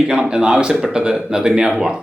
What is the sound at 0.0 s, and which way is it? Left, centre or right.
Speech, centre.